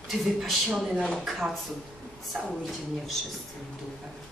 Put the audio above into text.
Ty wypasiony na likacu, całujcie mnie wszyscy w dupę.